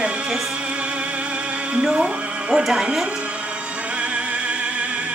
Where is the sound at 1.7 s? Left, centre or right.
Right.